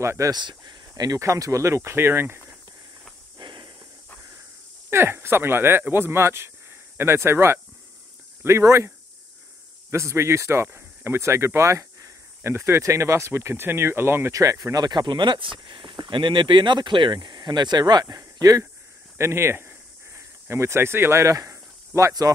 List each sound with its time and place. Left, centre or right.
0.0 s speech: right
0.3 s speech: right
3.3 s a sound: right
4.8 s speech: right
14.3 s speech: right
18.1 s speech: right
19.1 s snake: right